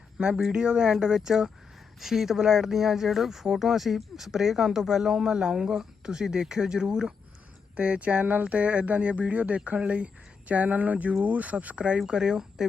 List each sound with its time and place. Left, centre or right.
0.2 s speech: centre